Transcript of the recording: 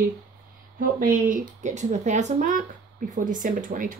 Help me get to the 1,000 mark before December 2020.